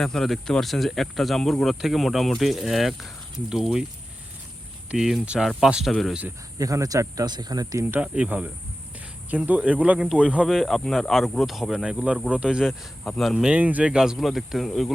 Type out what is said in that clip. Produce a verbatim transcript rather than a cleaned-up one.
আপনারা দেখতে পাচ্ছেন যে একটা জাম্বুর গোড়ার থেকে মোটামুটি এক, দুই, তিন, চার, পাঁচটা বেরোয়েছে। এখানে চারটা, সেখানে তিনটা, এইভাবে। কিন্তু এগুলো কিন্তু ওইভাবে আপনার আর গ্রোথ হবে না। এগুলোর গ্রোথ ওই যে আপনার মেইন যে গাছগুলো দেখতে ওইগুলো।